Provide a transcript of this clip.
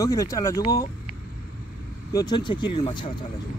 여기를 잘라주고 요 전체 길이를 맞춰 잘라주고.